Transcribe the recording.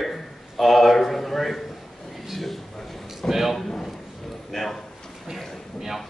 Everybody on the right? Male. Now. Meow.